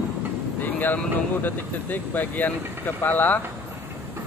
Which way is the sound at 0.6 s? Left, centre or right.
Left.